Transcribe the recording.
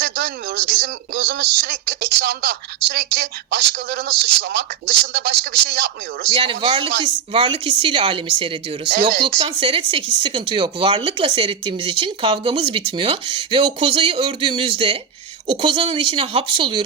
Dönmüyoruz. Bizim gözümüz sürekli ekranda, sürekli başkalarını suçlamak dışında başka bir şey yapmıyoruz. Yani varlık hissiyle alemi seyrediyoruz. Evet. Yokluktan seyretsek hiç sıkıntı yok. Varlıkla seyrettiğimiz için kavgamız bitmiyor ve o kozayı ördüğümüzde o kozanın içine hapsoluyoruz.